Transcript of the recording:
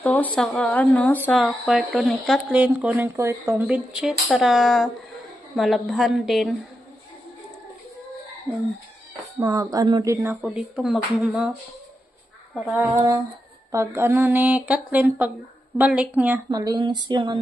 To sa ano, sa kwarto ni Kathleen, kunin ko itong bedsheet para malabhan din. Yan. Mag ano din ako dito, magmamap para pag ano ni Kathleen, pag balik niya, malinis yung ano.